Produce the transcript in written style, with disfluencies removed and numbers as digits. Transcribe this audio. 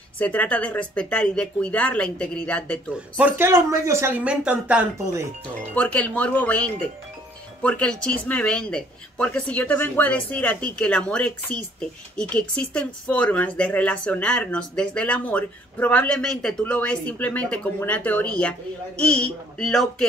Se trata de respetar y de cuidar la integridad de todos. ¿Por qué los medios se alimentan tanto de esto? Porque el morbo vende. Porque el chisme vende. Porque si yo te vengo a decir a ti que el amor existe y que existen formas de relacionarnos desde el amor, probablemente tú lo ves simplemente como una teoría y lo que